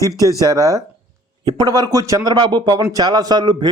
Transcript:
తీర్చేశారా? ఇప్పటి వరకు చంద్రబాబు, పవన్ చాలాసార్లు.